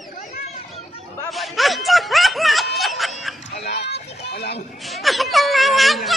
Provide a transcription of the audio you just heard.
Wala. Wala.